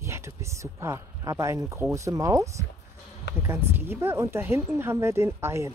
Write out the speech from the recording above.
Ja, du bist super. Aber eine große Maus. Eine ganz liebe. Und da hinten haben wir den Ian.